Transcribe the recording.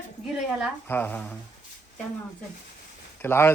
गिर याला. हा हा हा त्यामुळे चल. त्याला आळ.